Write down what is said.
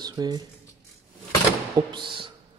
This way. Oops.